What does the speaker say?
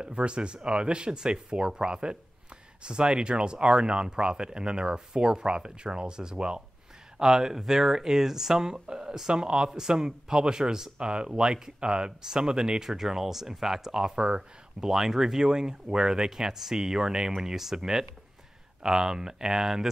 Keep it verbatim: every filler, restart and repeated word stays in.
Versus, uh, this should say for-profit. Society journals are nonprofit, and then there are for-profit journals as well. Uh, there is some, uh, some, auth- some publishers, uh, like uh, some of the Nature journals, in fact, offer blind reviewing where they can't see your name when you submit. Um, and this